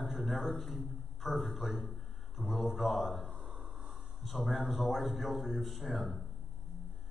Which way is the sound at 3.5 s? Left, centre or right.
Right.